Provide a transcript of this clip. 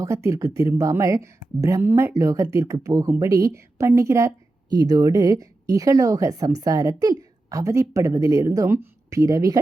லோகத்திற்கு திரும்பாமல் பிரம்ம லோகத்திற்கு போகும்படி பண்ணுகிறார். இதோடு இகலோக சம்சாரத்தில் அவதிப்படுவதிலிருந்தும் பிறவிகள்.